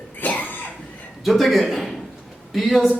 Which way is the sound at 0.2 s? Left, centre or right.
Left.